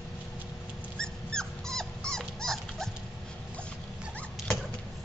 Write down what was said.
(no speech)